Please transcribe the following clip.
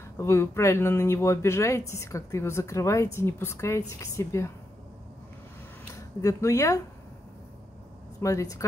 Вы правильно на него обижаетесь, как-то его закрываете, не пускаете к себе. Говорит, ну я, смотрите,